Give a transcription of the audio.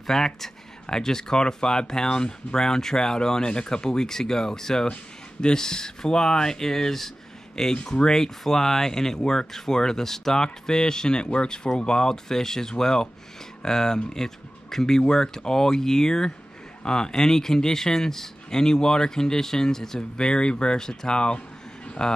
Fact, I just caught a 5-pound brown trout on it a couple weeks ago. So this fly is a great fly, and it works for the stocked fish and it works for wild fish as well. It can be worked all year, any conditions, any water conditions. It's a very versatile